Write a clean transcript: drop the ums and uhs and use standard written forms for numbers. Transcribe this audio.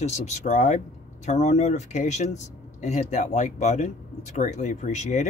To subscribe, turn on notifications, and hit that like button. It's greatly appreciated.